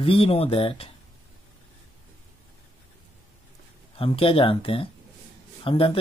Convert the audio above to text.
We know that, हम क्या जानते हैं, हम जानते हैं।